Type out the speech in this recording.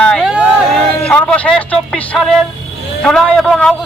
সর্বশেষ 24 সালের জুলাই এবং আগস্ট।